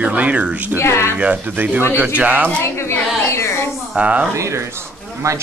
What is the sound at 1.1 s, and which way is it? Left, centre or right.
Speech, right.